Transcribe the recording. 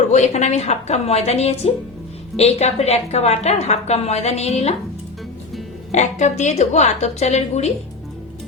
এখানে আমি half cup ময়দা নিয়েছি। এই কাপের 1 কাপ আটা আর হাফ কাপ ময়দা নিয়ে নিলাম। 1 কাপ দিয়ে দেবো আতপ চালের গুঁড়ি।